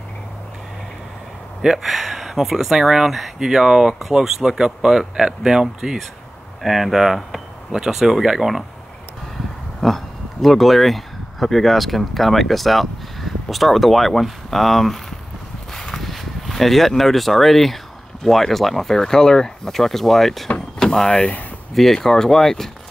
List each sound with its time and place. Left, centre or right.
1.6 s speech: centre
6.6 s speech: centre
9.8 s speech: centre
15.7 s a sound: centre
18.2 s speech: centre
20.4 s vehicle: centre
21.2 s speech: left
21.7 s speech: centre